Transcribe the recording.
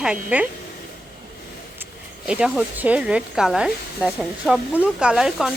থাকবে। এটা হচ্ছে রেড কালার। দেখেন সবগুলো কালার।